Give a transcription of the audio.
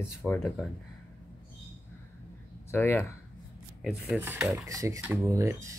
It's for the gun. So yeah, it fits like 60 bullets.